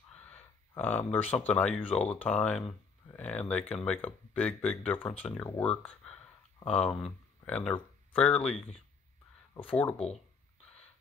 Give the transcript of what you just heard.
They're something I use all the time, and they can make a big, big difference in your work. And they're fairly affordable.